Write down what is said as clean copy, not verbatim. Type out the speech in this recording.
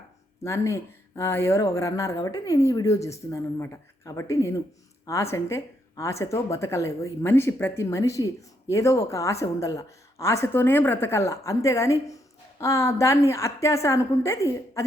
నన్ను ఎవరో ఒకరు అన్నారు కాబట్టి నేను ఈ వీడియో చేస్తున్నాను అనమాట. కాబట్టి నేను ఆశ అంటే ఆశతో బతకలేదు. మనిషి, ప్రతి మనిషి ఏదో ఒక ఆశ ఉండాల, ఆశతోనే బ్రతకల్లా. అంతేగాని దాన్ని అత్యాశ అనుకుంటే అది.